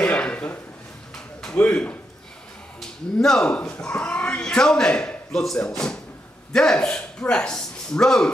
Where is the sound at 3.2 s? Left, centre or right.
Centre.